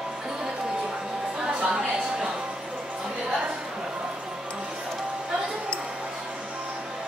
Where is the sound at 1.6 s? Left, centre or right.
Right.